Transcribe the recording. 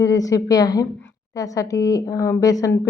Recipe आहे. त्यासाठी बेसन.